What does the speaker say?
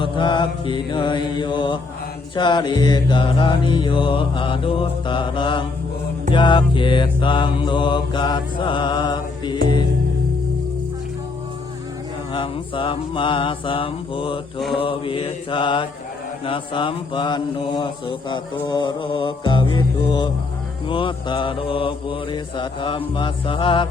dakkhiṇeyyo añjalikaraṇīyo anuttaraṃ puññakkhettaṃ lokassāti. Arahaṃ sammāsambuddho vijjācaraṇasampanno sugato lokavidū anuttaro purisadammasārathi